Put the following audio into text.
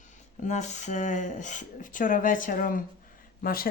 У нас вчора вечором машина.